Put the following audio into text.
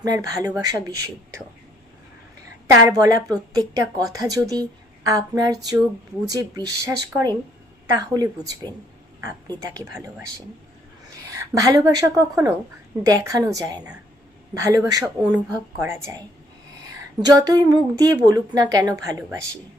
আপনার ভালোবাসা বিশুদ্ধ। তার বলা প্রত্যেকটা কথা যদি আপনার চোখ বুজে বিশ্বাস করেন, তাহলে বুঝবেন আপনি তাকে ভালোবাসেন। ভালোবাসা কখনো দেখানো যায় না, ভালোবাসা অনুভব করা যায়। যতই মুখ দিয়ে বলুক না কেন ভালোবাসি।